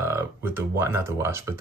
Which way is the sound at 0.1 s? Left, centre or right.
Centre.